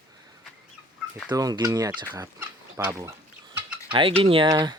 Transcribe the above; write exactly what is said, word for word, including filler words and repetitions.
Ito ang ginya at saka pabo. Hi, Ginya!